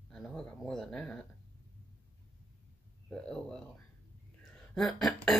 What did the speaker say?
I know I got more than that. But oh well.